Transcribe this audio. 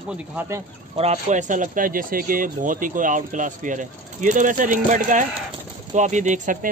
आपको दिखाते हैं और आपको ऐसा लगता है जैसे कि बहुत ही कोई out class pair है। ये तो वैसे रिंग बर्ड का है, तो आप ये देख सकते हैं।